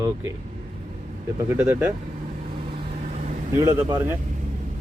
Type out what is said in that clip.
Okay, இப்போ கிட்டத்தட்ட நீளத்தை பாருங்கள்.